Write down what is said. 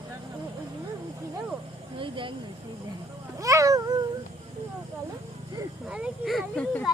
ওই দেখ না, সেই দেখ।